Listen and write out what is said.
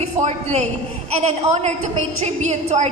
Before today, and an honor to pay tribute to our